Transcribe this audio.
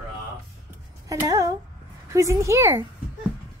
Hello? Who's in here?